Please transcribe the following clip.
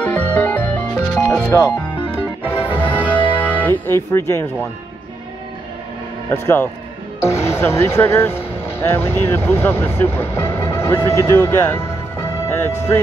Let's go. Eight free games won. Let's go. We need some retriggers, and we need to boost up the super, which we could do again. And extreme.